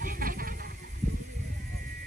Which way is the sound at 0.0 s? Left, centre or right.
Right.